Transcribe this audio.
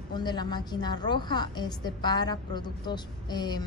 De la máquina roja, para productos.